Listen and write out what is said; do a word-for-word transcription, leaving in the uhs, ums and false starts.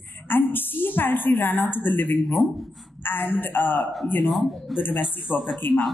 And she apparently ran out to the living room and, uh, you know, the domestic worker came out.